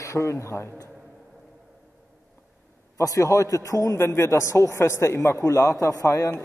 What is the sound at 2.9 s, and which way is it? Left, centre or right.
A man's voice, left.